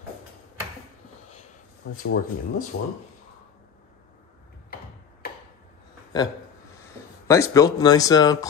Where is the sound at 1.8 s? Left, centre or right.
Left.